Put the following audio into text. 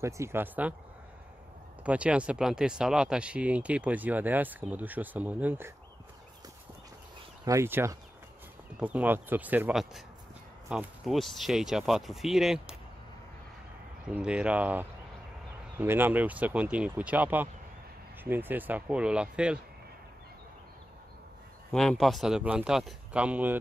Bucățica asta. După aceea am să plantez salata și închei pe ziua de azi, că mă duc și eu să mănânc. Aici, după cum ați observat, am pus și aici 4 fire, unde n-am reușit să continui cu ceapa. Și bineînțeles acolo la fel. Mai am pasta de plantat, cam.